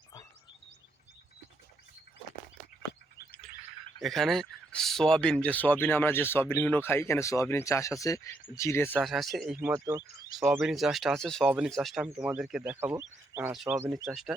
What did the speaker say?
এখানে সোয়াবিন, যে সোয়াবিন আমরা যে সোয়াবিনগুলো খাই, এখানে সোয়াবিনের চাষ আছে, জিরে চাষ আছে। এই সময় তো সোয়াবিনের চাষটা আছে। সোয়াবিনের চাষটা আমি তোমাদেরকে দেখাবো। সোয়াবিনের চাষটা।